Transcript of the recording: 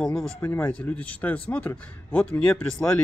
Но вы же понимаете, люди читают, смотрят. Вот мне прислали.